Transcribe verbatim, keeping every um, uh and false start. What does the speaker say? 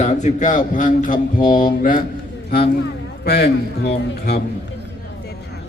สามสิบเก้าพังคำพองและพังแป้งทองคำ